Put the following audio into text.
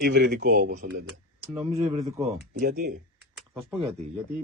Υβριδικό, όπως το λέτε. Νομίζω υβριδικό. Γιατί; Θα σου πω γιατί. Γιατί.